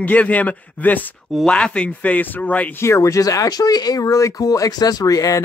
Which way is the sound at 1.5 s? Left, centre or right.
Centre.